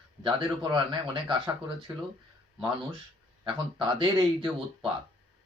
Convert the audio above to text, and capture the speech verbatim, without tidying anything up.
যাদের উপর অনেক অনেক আশা করেছিল মানুষ, এখন তাদের এই যে উৎপাত।